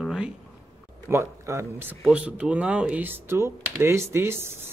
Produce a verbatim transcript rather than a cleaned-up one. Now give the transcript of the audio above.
Alright, what I'm supposed to do now is to place this.